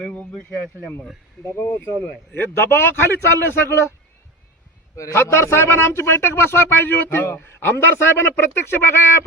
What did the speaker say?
OBC असल्यामुळं दबाव चालू आहे. हे दबावाखाली चाललंय सगळं. खासदार साहेबांना आमची बैठक बसवायला पाहिजे होती, आमदार साहेबांना प्रत्यक्ष बघायला.